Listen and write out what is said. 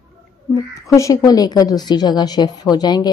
खुशी को लेकर दूसरी जगह शिफ्ट हो जाएंगे।